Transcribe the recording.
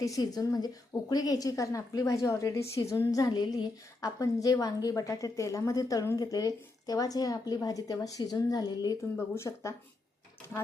शिजून म्हणजे उकळी घ्यायची, कारण आपली भाजी ऑलरेडी शिजून झालेली आहे. आपण जे वांगी बटाटे तेलामध्ये तळून घेतलेले तेव्हाच हे आपली भाजी तेव्हा शिजून झालेली आहे, तुम्ही बघू शकता.